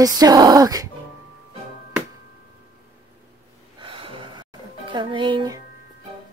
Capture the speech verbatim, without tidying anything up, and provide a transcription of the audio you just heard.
Dog. Coming.